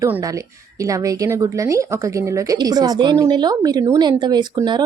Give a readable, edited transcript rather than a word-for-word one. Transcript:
ఉండాలి. ఇలా వేగిన గుడ్లని ఒక గిన్నెలోకి ఇప్పుడు అదే నూనెలో మీరు నూనె ఎంత వేసుకున్నారో.